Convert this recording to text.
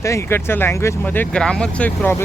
त्या इकडच्या लँग्वेजमध्ये ग्रामरचा एक प्रॉब्लेम.